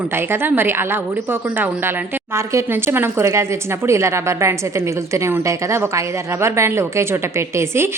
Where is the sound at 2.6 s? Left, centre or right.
Right.